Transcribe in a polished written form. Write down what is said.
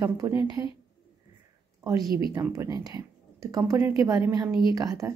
Component है और ये भी कंपोनेंट है। तो कंपोनेंट के बारे में हमने ये कहा था।